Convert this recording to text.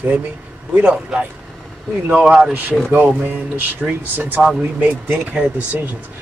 Feel me? We don't, like, we know how the shit go, man. In the street, sometimes we make dickhead decisions.